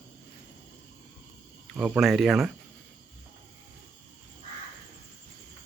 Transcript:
Open area ആണ്.